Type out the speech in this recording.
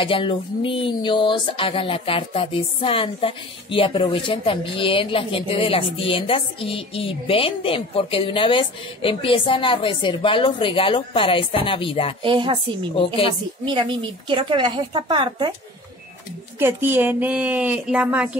Vayan los niños, hagan la carta de Santa y aprovechen también la gente de las tiendas y venden, porque de una vez empiezan a reservar los regalos para esta Navidad. Es así, Mimi, es así. Mira, Mimi, quiero que veas esta parte que tiene la máquina.